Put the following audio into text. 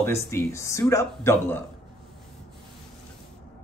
This the Suit Up Double Up.